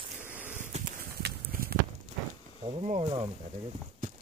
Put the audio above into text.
조금만 올라오면 다 되겠다.